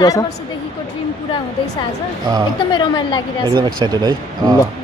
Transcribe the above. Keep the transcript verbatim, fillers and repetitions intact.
चार वर्षदेखिको ड्रिम पुरा हुँदैछ आज, एकदमै रमाइलो लागिरहेछ। एकदम एक्साइटेड है। ल।